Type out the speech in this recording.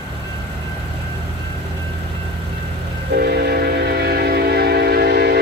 (no speech)